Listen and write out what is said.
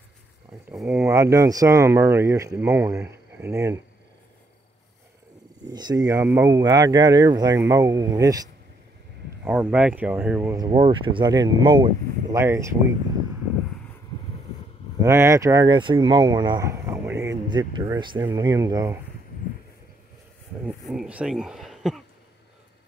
Like the one I done some early yesterday morning, and then you see I mowed. I got everything mowed. This our backyard here was the worst because I didn't mow it last week. But after I got through mowing, I went ahead and zipped the rest of them limbs off. You can see.